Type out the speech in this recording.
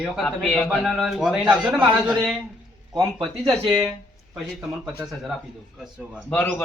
એ વખત તમે આપીએ. ગબ્બરના લઈને આવશો ને મારા જોડે, કોમ પતી જશે પછી તમને 50,000 આપી દઉં. કશો વાંધો. બરોબર.